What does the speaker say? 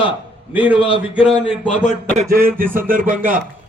నేను ఆ విగ్రహాన్ని బాబా జయంతి సందర్భంగా.